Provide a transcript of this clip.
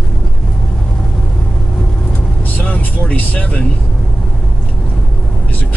Psalm 47 is a